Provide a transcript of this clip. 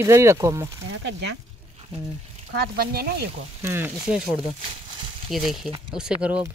इधर ही रखो अम्मा। यहाँ कर जा। खाद बन जाए ना ये को। इसी में छोड़ दो। ये देखिए, उससे करो अब।